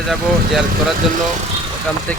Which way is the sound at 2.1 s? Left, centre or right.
Left.